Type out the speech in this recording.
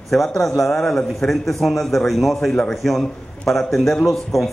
Se va a trasladar a las diferentes zonas de Reynosa y la región para atender los